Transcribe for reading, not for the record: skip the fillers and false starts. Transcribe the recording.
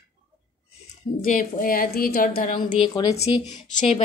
যে দিয়ে জর্দা রং দিয়ে করেছি সেই।